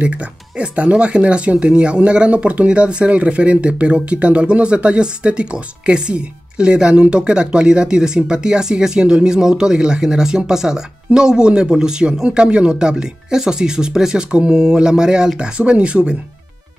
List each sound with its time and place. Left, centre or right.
0.0 s speech: right